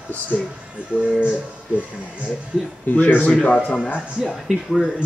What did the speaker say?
The state, like where they turn out, right? Yeah. Can you share some thoughts on that? Yeah, I think we're in